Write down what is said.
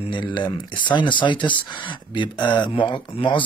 ال sinusitis بيبقى معظم.